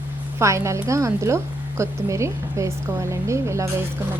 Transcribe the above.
ఫైనల్గా అందులో కొత్తిమీర వేసుకోవాలండి. ఇలా వేసుకున్న.